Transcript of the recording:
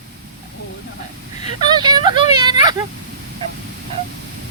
Oo naman. Okay, mag-uwi na.